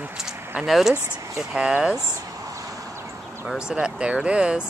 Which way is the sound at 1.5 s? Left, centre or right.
Centre.